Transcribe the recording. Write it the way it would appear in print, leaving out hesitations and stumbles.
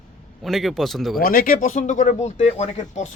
অনেকে পছন্দ করে। অনেকে পছন্দ করে বলতে অনেকের পছন্দ।